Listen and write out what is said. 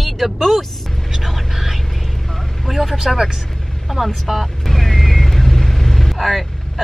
Need the boost. There's no one behind me. What do you want from Starbucks? I'm on the spot. All right. I